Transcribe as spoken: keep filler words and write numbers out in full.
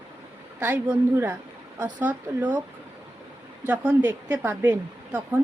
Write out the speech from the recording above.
তাই বন্ধুরা, অসৎ লোক যখন দেখতে পাবেন তখন।